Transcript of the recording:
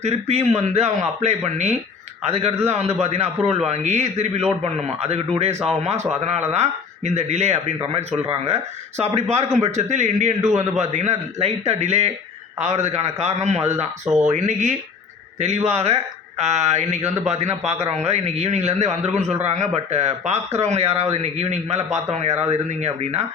திருப்பியும் வந்து அவங்க அப்ளை பண்ணி அதுக்கடுத்து தான் வந்து பார்த்தீங்கன்னா அப்ரூவல் வாங்கி திருப்பி லோட் பண்ணணுமா, அதுக்கு 2 டேஸ் ஆகுமா. ஸோ அதனால தான் இந்த டிலே அப்படின்ற மாதிரி சொல்கிறாங்க. ஸோ அப்படி பார்க்கும் பட்சத்தில் இந்தியன் 2 வந்து பார்த்தீங்கன்னா லைட்டாக டிலே ஆகிறதுக்கான காரணமும் அதுதான். ஸோ இன்றைக்கி தெளிவாக இன்றைக்கி வந்து பார்த்தீங்கன்னா பார்க்குறவங்க இன்றைக்கி ஈவினிங்லேருந்தே வந்திருக்குன்னு சொல்கிறாங்க. பட் பார்க்குறவங்க யாராவது இன்றைக்கி ஈவினிங் மேலே பார்த்தவங்க யாராவது இருந்தீங்க அப்படின்னா.